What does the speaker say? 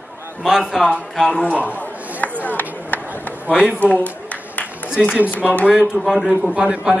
Martha Karua. Kwa hivyo sisi msimamo wetu bado iko pale pale.